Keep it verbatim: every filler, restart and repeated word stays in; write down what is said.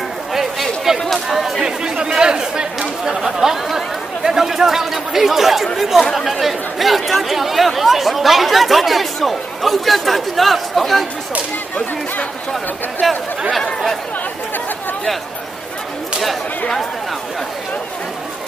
Hey, hey, hey. Don't touch. Don't touch. He's touching people. He's touching. Yeah. Don't, He's just don't touching. whistle. Don't just touching us. Okay. Don't whistle. But we respect each other, okay? Yeah. Yes, yes. Yes. Yes, we understand now. Yes.